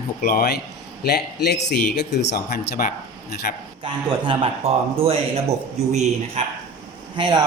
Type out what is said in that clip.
1,600 และเลข 4 ก็คือ 2,000 ฉบับนะครับ การตรวจธนบัตรปลอมด้วยระบบ UV นะครับ ให้เรา